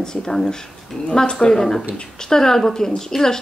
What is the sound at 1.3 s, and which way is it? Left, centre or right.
A woman's voice, centre.